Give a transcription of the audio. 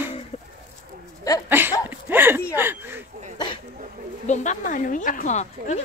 Oddio. Bomba a mano, vieni qua. Vieni.